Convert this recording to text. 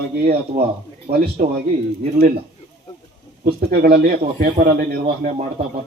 ಅಥವಾ ಬಲಿಷ್ಠವಾಗಿ ಇರಲಿಲ್ಲ. ಪುಸ್ತಕಗಳಲ್ಲಿ ಅಥವಾ ಪೇಪರಲ್ಲಿ ನಿರ್ವಹಣೆ ಮಾಡ್ತಾ.